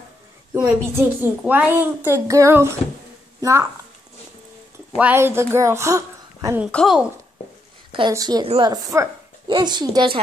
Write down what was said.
You may be thinking, why ain't the girl not, why is the girl hot? I mean cold? Because she has a lot of fur. Yes, she does have.